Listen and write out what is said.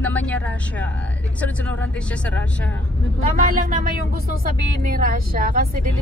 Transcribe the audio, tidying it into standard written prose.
Naman niya Russia. Sunod-sunuran din siya sa Russia. Tama lang naman yung gustong sabihin ni Russia kasi.